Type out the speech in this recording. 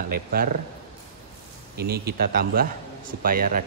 Lebar. Ini kita tambah supaya.